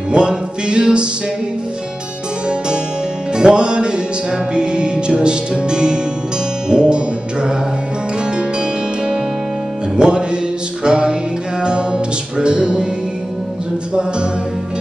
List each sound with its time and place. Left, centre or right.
0.1 s music: right
3.3 s music: right
8.4 s music: centre